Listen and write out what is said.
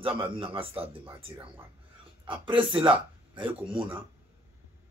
Nzambe ami nanga Stade de Martyr yango wana. Après cela, naye komona.